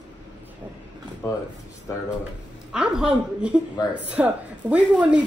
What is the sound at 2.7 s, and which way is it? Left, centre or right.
Speech, centre.